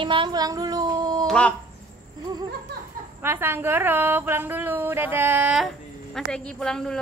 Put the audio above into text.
Imam pulang dulu. Plok. Mas Anggoro pulang dulu, dadah. Mas Egi pulang dulu.